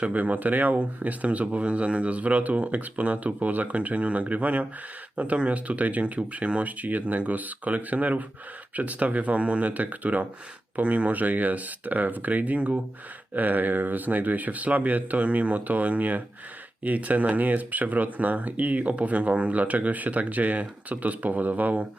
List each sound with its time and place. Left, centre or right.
0.0 s speech: right